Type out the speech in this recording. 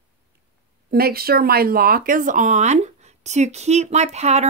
Make sure my lock is on. To keep my pattern